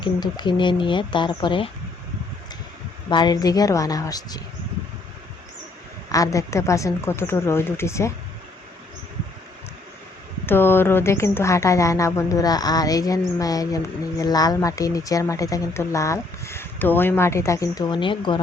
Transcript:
কিন্তু কিনে নিয়ে তারপরে বাড়ির দিকে রওনা হচ্ছি। আর দেখতে পাচ্ছেন কতটা রোদ উঠেছে। তো রোদে কিন্তু হাঁটা যায় না বন্ধুরা। আর এই যে লাল মাটি, নিচের মাটিটা কিন্তু লাল, তো ওই মাটিটা কিন্তু অনেক গরম।